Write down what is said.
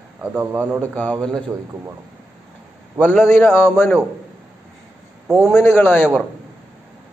അത് അള്ളാഹിനോട് കാവലിനെ ചോദിക്കും വേണം. വല്ലദീന ആമനു, മുഅ്മിനുകളായവർ.